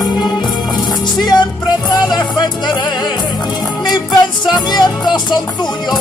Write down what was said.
Siempre te defenderé, mis pensamientos son tuyos.